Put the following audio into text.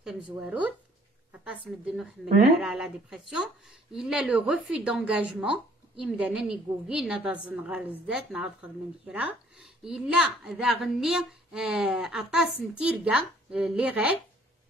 Tamezwarut, aṭas medden ur ḥemmlen ara la dépression. Yella le refus d'engagement, imdanen i yugin ad aẓen ɣer zdat neɣ ad xedmen kra. Yella daɣenni aṭas n tirga, les rêves.